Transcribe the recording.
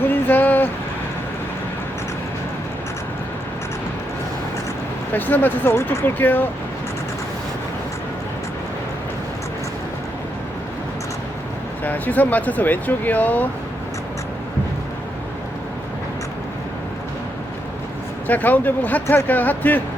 손인사. 자, 시선 맞춰서 오른쪽 볼게요. 자, 시선 맞춰서 왼쪽이요. 자, 가운데 보고 하트 할까요? 하트.